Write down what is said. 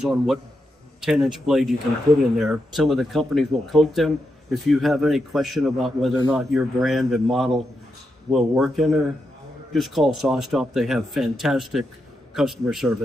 On what 10-inch blade you can put in there. Some of the companies will coat them. If you have any question about whether or not your brand and model will work in there, just call SawStop. They have fantastic customer service.